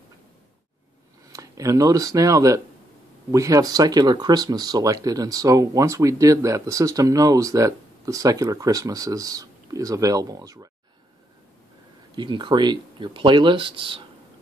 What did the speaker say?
And notice now that we have Secular Christmas selected, and so once we did that, the system knows that the Secular Christmas is available as ready. You can create your playlists.